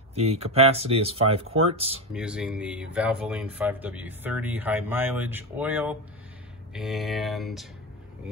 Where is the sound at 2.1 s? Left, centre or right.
Centre.